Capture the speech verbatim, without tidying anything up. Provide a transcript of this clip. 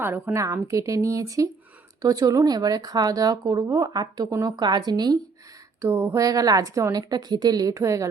আর ওখানে আম কেটে নিয়েছি। তো চলুন এবারে খাওয়া দাওয়া করব, আর তো কোনো কাজ নেই। তো হয়ে গেল, আজকে অনেকটা খেতে লেট হয়ে গেল।